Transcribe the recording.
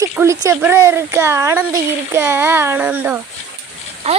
குளிச்ச பிறகு இருக்க ஆனந்தம் இருக்க ஆனந்தம்.